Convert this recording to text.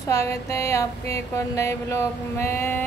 स्वागत है आपके एक और नए ब्लॉग में।